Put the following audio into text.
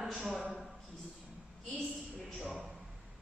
Плечо кистью. Кисть, плечо.